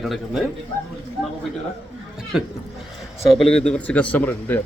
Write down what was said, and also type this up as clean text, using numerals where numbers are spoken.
നടക്കുന്നത്. നമ്മൾ പോയിട്ട് വരാം. ഷോപ്പിൽ ഇത് കുറച്ച് കസ്റ്റമർ ഉണ്ട്.